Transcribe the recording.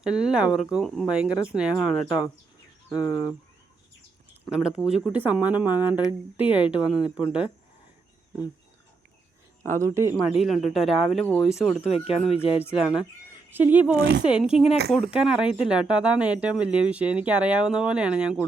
എല്ലാവർക്കും ഭയങ്കര സ്നേഹമാണ് കേട്ടോ. നമ്മുടെ പൂജക്കുട്ടി സമ്മാനം വാങ്ങാൻ റെഡിയായിട്ട് വന്ന് നിൽപ്പുണ്ട്. അതുട്ടി മടിയിലുണ്ട് കേട്ടോ. രാവിലെ വോയിസ് കൊടുത്ത് വെക്കാമെന്ന് വിചാരിച്ചതാണ്. പക്ഷെ എനിക്ക് ഈ വോയിസ് എനിക്കിങ്ങനെ കൊടുക്കാൻ അറിയത്തില്ല കേട്ടോ. അതാണ് ഏറ്റവും വലിയ വിഷയം. എനിക്കറിയാവുന്ന പോലെയാണ് ഞാൻ.